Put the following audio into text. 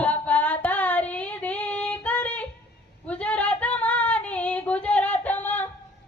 બાપા તારી દીકરી ગુજરાતમાં ની ગુજરાતમાં.